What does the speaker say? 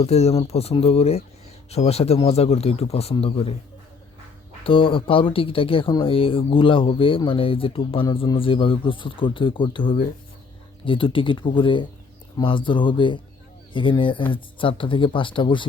করতে যেমন পছন্দ করে, সবার সাথে মজা করতে একটু পছন্দ করে। তো পাউরুটিটাকে এখন গুলা হবে, মানে এই যে টুপ বানানোর জন্য যেভাবে প্রস্তুত করতে হবে, যেহেতু টিকিট পুকুরে মাছ ধরা হবে, এখানে 4টা থেকে 5টা বড়শি।